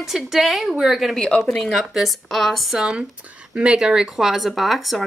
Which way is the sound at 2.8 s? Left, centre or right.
Centre.